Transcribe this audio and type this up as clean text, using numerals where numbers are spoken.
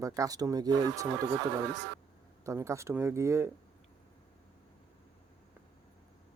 বা কাস্টমে গিয়ে ইচ্ছা মতো করতে পারেন। তো আমি কাস্টমে গিয়ে।